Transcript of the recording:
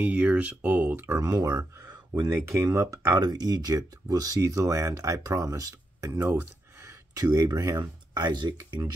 Years old or more when they came up out of Egypt will see the land I promised an oath to Abraham, Isaac, and